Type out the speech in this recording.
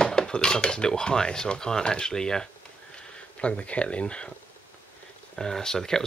I put the sockets a little high, so I can't actually plug the kettle in. So the kettle's